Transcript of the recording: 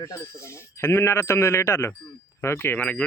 లీటర్లు ఇస్తుందన్న. 8.5-9 లీటర్లు. ఓకే, మనకి.